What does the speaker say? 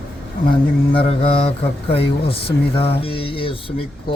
하나님 나라가 가까이 왔습니다. 예수 믿고.